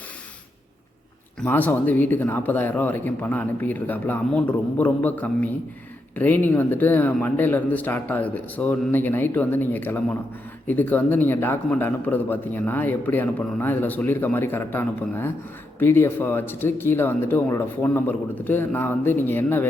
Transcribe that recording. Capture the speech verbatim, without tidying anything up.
மாதம் வந்து வீட்டுக்கு நாற்பதாயிரரூவா வரைக்கும் பணம் அனுப்பிக்கிட்டு இருக்காப்புல. அமௌண்ட் ரொம்ப ரொம்ப கம்மி. ட்ரைனிங் வந்துட்டு மண்டேலேருந்து ஸ்டார்ட் ஆகுது. ஸோ இன்றைக்கி நைட்டு வந்து நீங்கள் கிளம்பணும். இதுக்கு வந்து நீங்கள் டாக்குமெண்ட் அனுப்புறது பார்த்தீங்கன்னா எப்படி அனுப்பணும்னா, இதில் சொல்லியிருக்க மாதிரி கரெக்டாக அனுப்புங்க. பிடிஎஃப்பை வச்சுட்டு கீழே வந்துட்டு உங்களோட ஃபோன் நம்பர் கொடுத்துட்டு நான் வந்து நீங்கள் என்ன.